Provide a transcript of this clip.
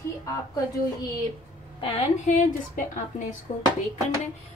ही आपका जो ये पैन है जिस पे आपने इसको बेक करना है।